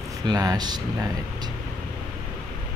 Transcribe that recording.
Flashlight.